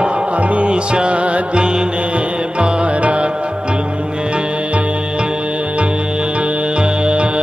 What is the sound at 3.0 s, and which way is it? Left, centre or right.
Music, right.